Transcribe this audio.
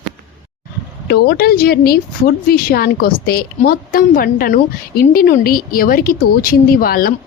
Total journey food విషయానికి వస్తే మొత్తం వంటను ఇంటి నుండి ఎవరికి తోచింది వాళ్ళం.